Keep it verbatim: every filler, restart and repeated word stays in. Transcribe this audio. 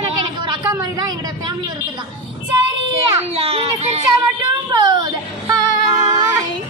எனக்கு ஒரு அக்கா மாதிரி தான், எங்களோட ஃபேமிலி ஒருத்தர் தான். சரியா? நீங்க சிரிச்சா மட்டும் போதும். ஹாய்.